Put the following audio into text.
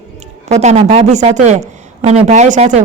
પોતાના ભાભી સાથે અને ભાઈ સાથે.